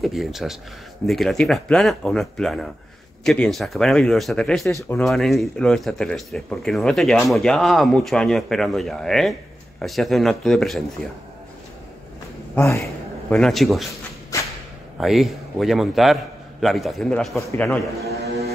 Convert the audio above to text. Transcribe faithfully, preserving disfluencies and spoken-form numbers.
¿Qué piensas? ¿De que la Tierra es plana o no es plana? ¿Qué piensas? ¿Que van a venir los extraterrestres o no van a venir los extraterrestres? Porque nosotros llevamos ya muchos años esperando ya, ¿eh? Así hace un acto de presencia. Ay, pues nada, chicos. Ahí voy a montar la habitación de las conspiranoias.